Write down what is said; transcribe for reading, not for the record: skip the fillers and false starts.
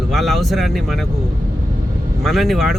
వాళ్ళ అవసరాన్ని మనల్ని వాడు.